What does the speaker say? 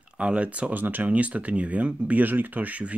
Ale co oznaczają, niestety nie wiem. Jeżeli ktoś wie,